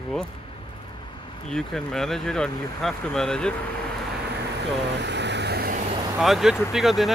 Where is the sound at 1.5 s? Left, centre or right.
Centre.